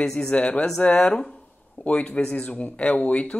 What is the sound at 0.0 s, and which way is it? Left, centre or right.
Speech, centre.